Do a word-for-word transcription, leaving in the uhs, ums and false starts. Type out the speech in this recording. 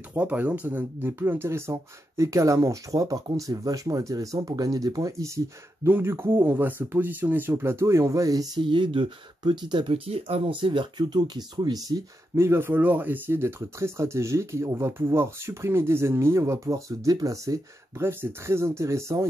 trois par exemple, ça n'est plus intéressant. Et qu'à la manche trois, par contre, c'est vachement intéressant pour gagner des points ici. Donc du coup, on va se positionner sur le plateau et on va essayer de petit à petit avancer vers Kyoto qui se trouve ici. Mais il va falloir essayer d'être très stratégique. On va pouvoir supprimer des ennemis, on va pouvoir se déplacer. Bref, c'est très intéressant.